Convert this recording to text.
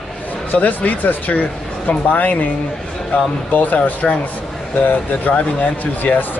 So this leads us to combining both our strengths, the driving enthusiasts.